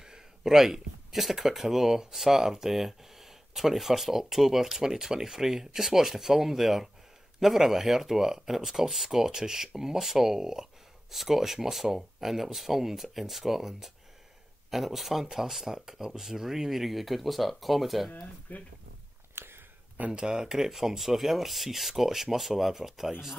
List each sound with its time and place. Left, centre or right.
0.0 s speech: centre
18.5 s speech: left
19.3 s a sound: right
20.1 s speech: centre